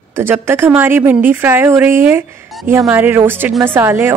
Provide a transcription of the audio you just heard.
तो जब तक हमारी भिंडी फ्राई हो रही है, ये हमारे रोस्टेड मसाले।